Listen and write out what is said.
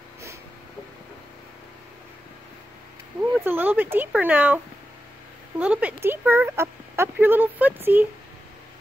Ooh, it's a little bit deeper now. A little bit deeper, up your little footsie.